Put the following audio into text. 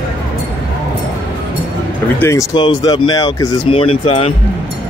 Everything's closed up now because it's morning time.